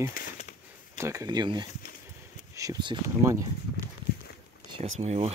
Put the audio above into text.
Так, а где у меня щипцы в кармане? Сейчас мы его.